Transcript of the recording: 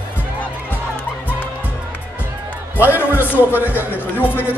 Why you do with the soap when you get liquor? You fling it.